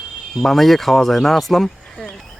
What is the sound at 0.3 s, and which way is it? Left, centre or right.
Speech, centre.